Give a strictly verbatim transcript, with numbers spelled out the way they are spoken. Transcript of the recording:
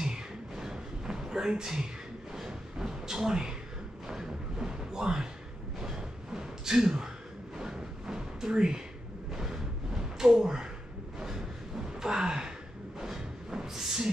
Nineteen, twenty, one, two, three, four, five, six.